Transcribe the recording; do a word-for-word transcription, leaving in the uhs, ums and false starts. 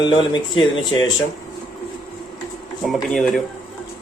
നല്ലപോലെ മിക്സ് ചെയ്തതിന് ശേഷം നമുക്കിനി ഇതൊരു